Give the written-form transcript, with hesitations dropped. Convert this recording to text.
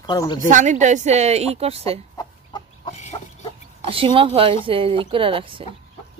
সানিটা হয়েছে ই করছে, সীমা হয়েছে ই করে রাখছে।